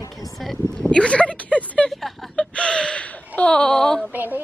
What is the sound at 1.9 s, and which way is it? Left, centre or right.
Speech, centre.